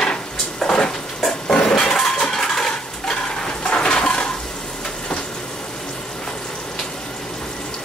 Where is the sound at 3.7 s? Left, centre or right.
Left.